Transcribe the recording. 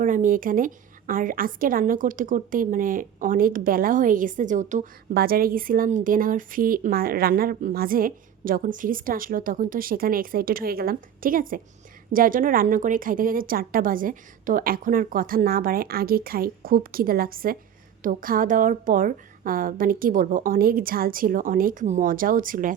আমি এখানে আর আজকে রান্না করতে করতে মানে অনেক বেলা হয়ে গেছে, যেহেতু বাজারে গেছিলাম, দেন আবার রান্নার মাঝে যখন ফ্রিজটা আসলো তখন তো সেখানে এক্সাইটেড হয়ে গেলাম, ঠিক আছে? যার জন্য রান্না করে খাইতে খাইতে 4টা বাজে। তো এখন আর কথা না বাড়ায় আগে খাই, খুব খিদে লাগছে। তো খাওয়া দাওয়ার পর মানে কি বলবো, অনেক ঝাল ছিল, অনেক মজাও ছিল।